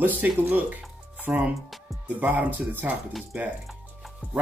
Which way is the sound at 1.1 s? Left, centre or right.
Right.